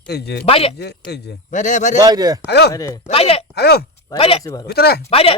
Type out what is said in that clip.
এই যে। বাইরে। এই যে, এই যে। বাইরে বাইরে। বাইরে। আয়ো। বাইরে। বাইরে। আয়ো। বাইরে। ভিতরে। বাইরে।